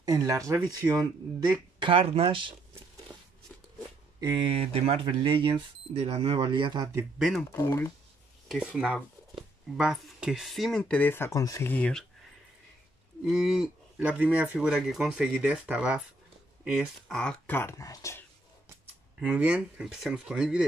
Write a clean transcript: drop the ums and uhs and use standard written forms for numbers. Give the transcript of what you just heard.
En la revisión de Carnage de Marvel Legends, de la nueva aliada de Venompool, que es una base que sí me interesa conseguir. Y la primera figura que conseguí de esta base es a Carnage. Muy bien, empecemos con el video.